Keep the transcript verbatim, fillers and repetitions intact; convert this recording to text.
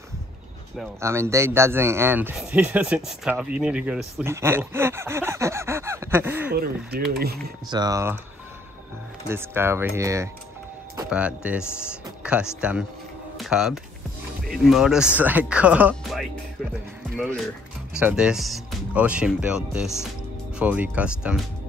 No. I mean, day doesn't end. He doesn't stop. You need to go to sleep. What are we doing? So, this guy over here bought this custom Cub motorcycle. Bike with a motor. So this Ocean built this fully custom.